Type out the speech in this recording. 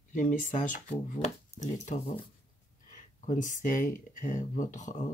Les messages pour vous, les taureaux. Conseil votre.